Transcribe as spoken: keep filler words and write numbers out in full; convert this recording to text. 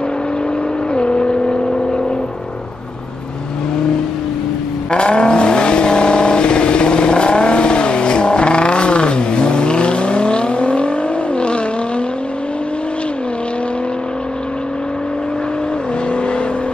(no speech)